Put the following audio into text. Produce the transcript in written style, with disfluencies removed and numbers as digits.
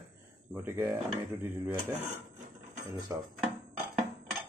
গতিকে আমি এইটো দি দিলোঁ ইয়াতে। এইটো চাওক।